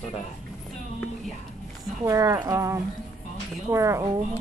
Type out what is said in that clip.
Square oval.